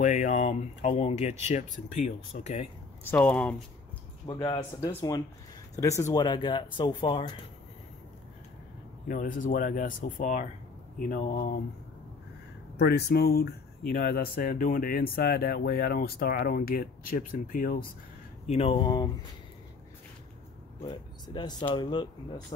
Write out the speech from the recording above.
Way I won't get chips and peels, okay? So but guys, so this is what I got so far. You know, this is what I got so far. You know, pretty smooth. You know, as I said, doing the inside, that way I don't get chips and peels, you know. But so that's how it look. That's